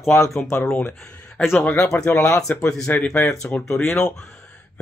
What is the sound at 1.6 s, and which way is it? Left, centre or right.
Speech, left.